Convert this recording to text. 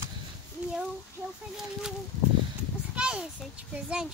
E eu peguei o... Você quer esse de presente?